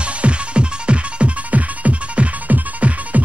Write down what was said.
(no speech)